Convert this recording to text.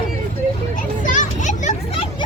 It looks like.